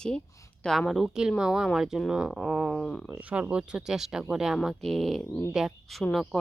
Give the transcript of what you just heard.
তো আমার উকিল মাও আমার জন্য সর্বোচ্চ চেষ্টা করে আমাকে দেখাশোনা।